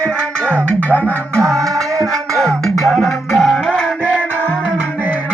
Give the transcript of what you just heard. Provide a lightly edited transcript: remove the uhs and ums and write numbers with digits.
தனம் தானே நன்னா. தனம் தானே நானே.